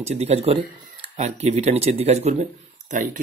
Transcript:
নিচের দিকে কাজ করে আর কেভিটা নিচের দিকে কাজ করবে। তাই।